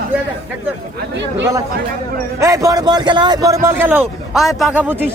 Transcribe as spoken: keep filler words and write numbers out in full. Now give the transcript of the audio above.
এই বড় বল খেলো, এই বড় বল খেলো, আয় পাকা পঁচিশ।